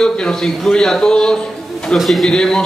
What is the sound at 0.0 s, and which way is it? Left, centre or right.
A man's voice, centre.